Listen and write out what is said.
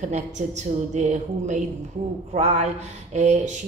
Connected to the who made who cry. She.